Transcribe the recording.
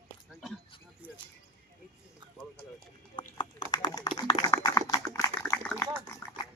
ভালো খেলা হয়েছে।